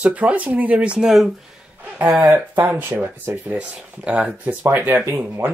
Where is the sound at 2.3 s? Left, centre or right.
Right.